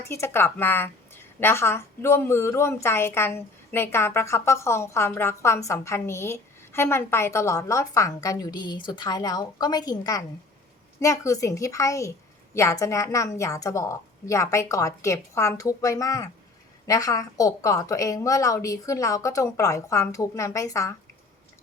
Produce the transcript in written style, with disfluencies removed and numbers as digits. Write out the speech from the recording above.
ที่จะกลับมานะคะ ร่วมมือร่วมใจกันในการประคับประคองความรักความสัมพันธ์นี้ ให้มันไปตลอดรอดฝั่งกันอยู่ดี สุดท้ายแล้วก็ไม่ทิ้งกัน เนี่ยคือสิ่งที่ไพ่อยากจะแนะนำอยากจะบอก อย่าไปกอดเก็บความทุกข์ไว้มาก นะคะโอบกอดตัวเองเมื่อเราดีขึ้นแล้วก็จงปล่อยความทุกข์นั้นไปซะ